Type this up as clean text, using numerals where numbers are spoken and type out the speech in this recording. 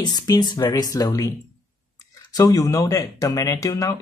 It spins very slowly. So you know that the magnitude now